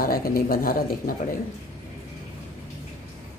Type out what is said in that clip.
रहा है कि नहीं बना रहा, देखना पड़ेगा।